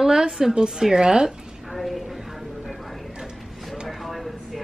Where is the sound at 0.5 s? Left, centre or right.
Right.